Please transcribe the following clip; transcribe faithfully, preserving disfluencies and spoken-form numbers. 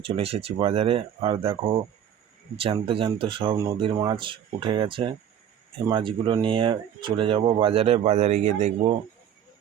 চলে এসেছি বাজারে। আর দেখো, জ্যান্ত জ্যান্ত সব নদীর মাছ উঠে গেছে। এই মাছগুলো নিয়ে চলে যাব বাজারে। বাজারে গিয়ে দেখব।